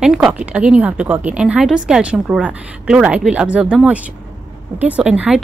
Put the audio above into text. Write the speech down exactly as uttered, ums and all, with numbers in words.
And caulk it. Again you have to caulk it. Anhydrous calcium chloride will absorb the moisture. Okay, so anhydrous.